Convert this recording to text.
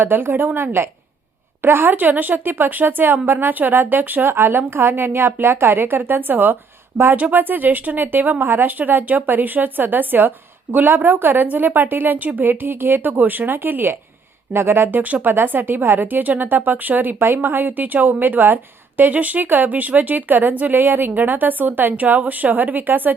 बदल घडवून आणलाय. प्रहार जनशक्ती पक्षाचे अंबरनाथ शहराध्यक्ष आलम खान यांनी आपल्या कार्यकर्त्यांसह भाजपाचे ज्येष्ठ नेते व महाराष्ट्र राज्य परिषद सदस्य गुलाबराव करंजुले पाटील यांची भेटही घेत घोषणा केली आहे. नगराध्यक्ष पदासाठी भारतीय जनता पक्ष रिपाई महायुतीच्या उमेदवार तेजश्री विश्वजित करंजुले या रिंगणात असून त्यांच्या शहर विकासाची.